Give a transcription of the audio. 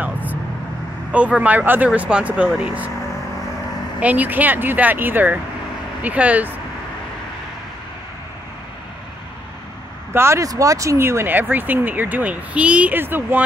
else over my other responsibilities. And you can't do that either, because God is watching you in everything that you're doing. He is the one.